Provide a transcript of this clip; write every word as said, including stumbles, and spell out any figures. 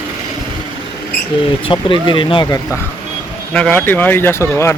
કે છપરીગીરી ના કરતા, નકર આટીમાં આવી જશો તો વાર.